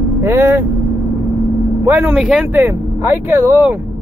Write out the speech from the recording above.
Bueno, mi gente, ahí quedó.